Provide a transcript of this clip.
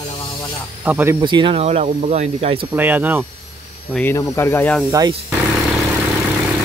Nawawala. Ah, pati busina nawala. Kumbaga, hindi kaya supplyan, ano. Mahina magkarga yan, guys.